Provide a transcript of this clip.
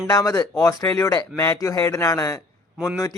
രണ്ടാമത് ഓസ്ട്രേലിയയുടെ മാത്യു ഹെയ്ഡനാണ്. 300.